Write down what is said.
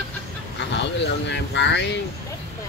À, hở cái lưng em phải.